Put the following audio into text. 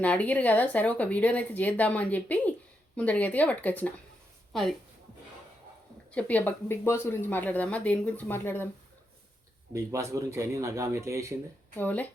అడిగిరు కదా, సరే ఒక వీడియోనైతే చేద్దామని చెప్పి ముందడిగైతే పట్టుకొచ్చిన. అది చెప్పి ఇక బిగ్ బాస్ గురించి మాట్లాడదామా, దేని గురించి మాట్లాడదాం? బిగ్ బాస్ గురించి అని నాకు ఆమె ఎట్లా చేసింది? ఓలే.